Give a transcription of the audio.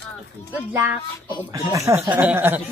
Good luck.